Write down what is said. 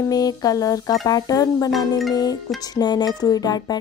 में, कलर का पैटर्न बनाने में, कुछ नए नए फ्लूइड आर्ट।